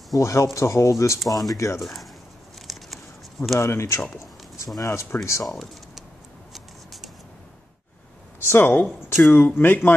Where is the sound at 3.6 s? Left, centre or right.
Left.